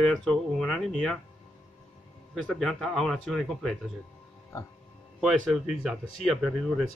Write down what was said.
Verso un'anemia, questa pianta ha un'azione completa, cioè può essere utilizzata sia per ridurre il